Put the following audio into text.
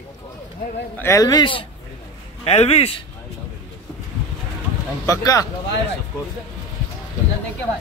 Elvish, Elvish पक्का।